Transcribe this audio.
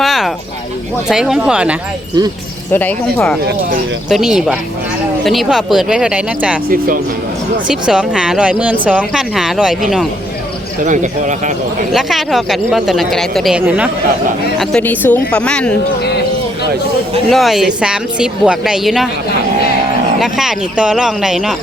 พ่อใส่ของพ่อนะ ตัวใดของพ่อ ตัวนี้บ่ ตัวนี้พ่อเปิดไว้เท่าใดนะจ๊ะ 12 500 12 500 12,500พี่น้อง ตัวนั้นก็พอราคาเท่ากัน ราคาเท่ากันบ่ตัวนั้นก็ได้ตัวแดงน่ะเนาะ อันตัวนี้สูงประมาณ130บวกได้อยู่เนาะ ราคานี่ต่อรองได้เนาะ